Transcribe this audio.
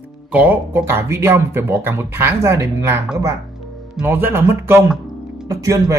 Có cả video mình phải bỏ cả một tháng ra để mình làm các bạn. Nó rất là mất công. Nó chuyên về.